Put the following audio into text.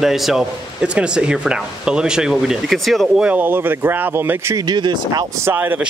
So it's gonna sit here for now, but let me show you what we did. You can see all the oil all over the gravel. Make sure you do this outside of a